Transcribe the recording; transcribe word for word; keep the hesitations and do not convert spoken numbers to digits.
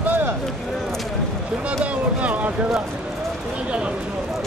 Şunlar da orada arkada.